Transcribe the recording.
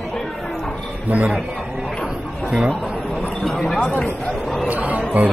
No matter. You know?